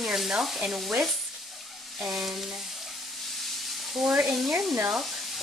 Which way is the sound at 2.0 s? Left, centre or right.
Centre.